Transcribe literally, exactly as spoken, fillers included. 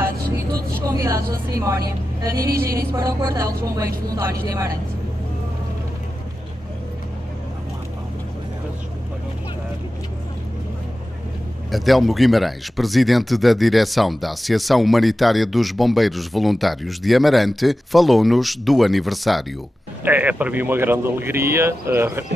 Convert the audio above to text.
E todos os convidados da cerimónia a dirigirem-se para o quartel dos Bombeiros Voluntários de Amarante. Adelmo Guimarães, presidente da direção da Associação Humanitária dos Bombeiros Voluntários de Amarante, falou-nos do aniversário. É, é para mim uma grande alegria.